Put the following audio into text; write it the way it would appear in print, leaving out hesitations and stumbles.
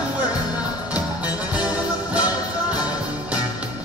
Worry now.